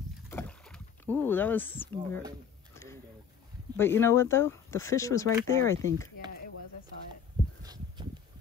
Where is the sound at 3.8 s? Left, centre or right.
Centre.